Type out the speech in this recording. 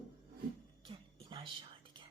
Gel in aşağı hadi gel.